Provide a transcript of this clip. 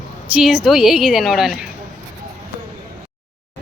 ಚೀಸ್ದು ಹೇಗಿದೆ ನೋಡೋಣ.